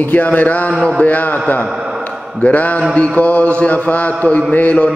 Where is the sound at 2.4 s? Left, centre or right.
Left.